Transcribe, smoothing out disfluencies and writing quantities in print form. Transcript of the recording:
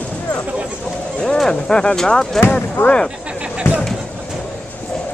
Yeah, not bad trip.